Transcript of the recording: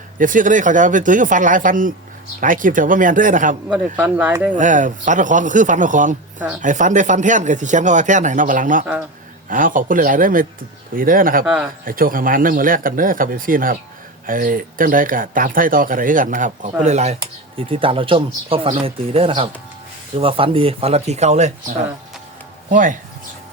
FC ก็ได้เข้าใจว่าเป็นตุ้ยก็ฟันหลายฟันหลายคลิปแต่ว่าแม่นเด้อนะครับ บ่ได้ฝันหลายได้อ เออฟันของก็คือฟันของ ค่ะ ให้ฟันได้ฟันแท่นก็สิเขียนก็ว่าแท่นไหนเนาะบัดหลังเนาะ ค่ะ เอาขอบคุณหลายๆเด้อแม่ตุ้ยเด้อนะครับ ค่ะ ให้โชคให้มันในมื้อแรกกันเด้อครับ FC นะครับให้จังใดก็ตามไทยต่อกันได้คือกันนะครับขอบคุณหลายๆที่ติดตามเราชมความฝันแม่ตุ้ยเด้อนะครับคือว่าฝันดีฝันละทีเก่าเลยนะครับ ค่ะ ห้วย